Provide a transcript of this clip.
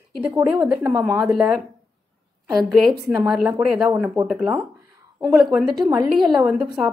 இது கூட வந்துட்டு நம்ம மாதுளை, கிரேப்ஸ் இந்த மாதிரிலாம் கூட ஏதாவது ஒன்று போட்டுக்கலாம். உங்களுக்கு வந்துட்டு மல்லி இலை வந்து.